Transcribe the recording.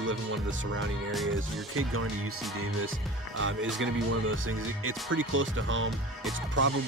Live in one of the surrounding areas, your kid going to UC Davis is going to be one of those things. It's pretty close to home. It's probably